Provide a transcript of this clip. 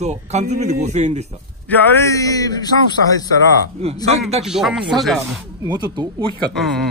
そう、缶詰で5000円でした。じゃああれ3房入ってたら、うん、だけど、房がもうちょっと大きかったです。